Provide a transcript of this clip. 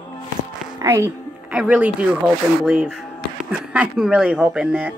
I really do hope and believe. I'm really hoping that.